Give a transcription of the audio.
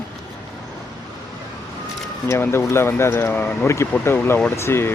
இங்கே வந்து உள்ளே வந்து அதை நொறுக்கி போட்டு உள்ளே உடச்சி.